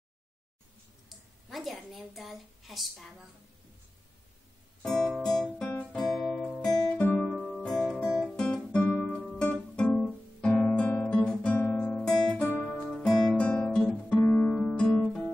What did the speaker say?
Magyar népdal, Hespáva.